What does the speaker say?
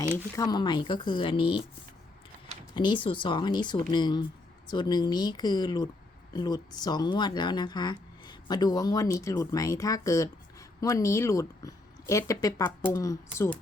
ที่เข้ามาใหม่ก็คืออันนี้ อันนี้สูตร2อันนี้สูตร1สูตร1นี้คือหลุด2งวดแล้วนะคะ มาดูว่างวดนี้จะหลุดไหม ถ้าเกิดงวดนี้หลุด เอสจะไปปรับปรุงสูตร